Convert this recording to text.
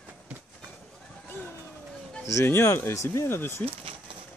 Génial. Et c'est bien là-dessus.